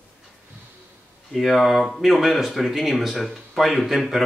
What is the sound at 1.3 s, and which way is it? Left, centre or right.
Speech, centre.